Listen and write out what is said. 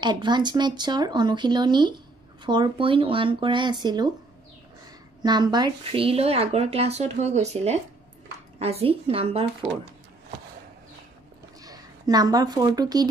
Advance মেথছৰ অনুশীলনী 4.1 কৰাই আছিলোঁ। নাম্বাৰ 3লৈ আগৰ ক্লাছত হৈ গৈছিলে, আজি নাম্বাৰ 4। নাম্বাৰ 4টো কি?